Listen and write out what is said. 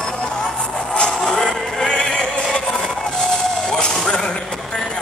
What's really